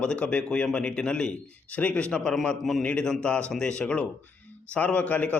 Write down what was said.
ಬದುಕಬೇಕು ಎಂಬ ನಿಟ್ಟಿನಲ್ಲಿ ಶ್ರೀಕೃಷ್ಣ ಪರಮಾತ್ಮನು ನೀಡಿದಂತಹ ಸಂದೇಶಗಳು ಸಾರ್ವಕಾಲಿಕ.